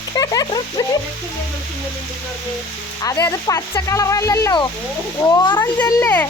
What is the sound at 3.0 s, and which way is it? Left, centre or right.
Speech, centre.